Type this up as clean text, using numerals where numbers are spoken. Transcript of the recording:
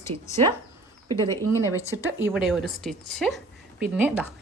Stitch, പിന്നെ ഇത് ഇങ്ങനെ വെച്ചിട്ട് ഇവിടെ ഒരു സ്റ്റിച്ച്, പിന്നെ ഇതാ.